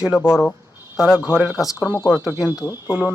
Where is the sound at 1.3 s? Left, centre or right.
Right.